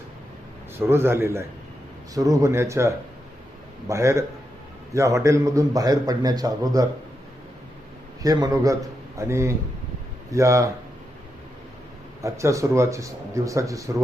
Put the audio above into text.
सुरू झालेला आहे. सुरू होण्याच्या बाहेर, या हॉटेलमधून बाहेर पडण्याच्या अगोदर हे मनोगत आणि या आजच्या दिवसाची सुरुवात.